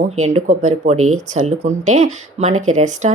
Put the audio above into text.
ఎండు కొబ్బరి పొడి చల్లుకుంటే మనకి రెస్టారెంట్.